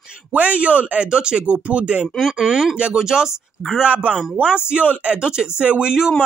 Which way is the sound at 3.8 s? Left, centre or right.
Right.